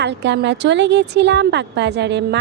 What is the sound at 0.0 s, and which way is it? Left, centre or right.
A woman's voice, right.